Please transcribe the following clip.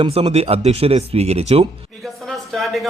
സമിതി അധ്യക്ഷരെ സ്വീകരിച്ചു. വികസന സ്റ്റാൻഡിംഗ്.